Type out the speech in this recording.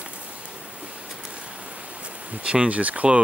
He changed his clothes.